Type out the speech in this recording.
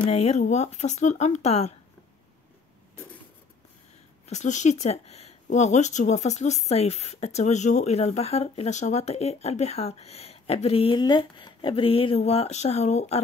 يناير هو فصل الأمطار، فصل الشتاء. وغشت هو فصل الصيف، التوجه إلى البحر، إلى شواطئ البحار. أبريل هو شهر.